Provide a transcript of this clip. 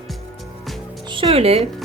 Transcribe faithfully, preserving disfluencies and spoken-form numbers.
Şöyle.